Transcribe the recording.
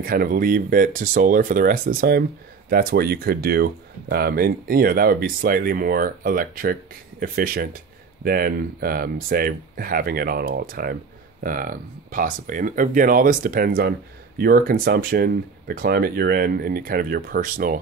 Kind of leave it to solar for the rest of the time. That's what you could do. And that would be slightly more electric efficient than, say, having it on all the time, possibly. And again, all this depends on your consumption, the climate you're in, and kind of your personal